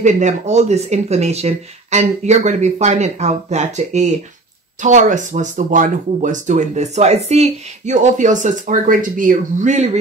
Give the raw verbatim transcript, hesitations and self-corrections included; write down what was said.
Giving them all this information, and you're going to be finding out that a Taurus was the one who was doing this. So I see you Ophiuchus are going to be really, really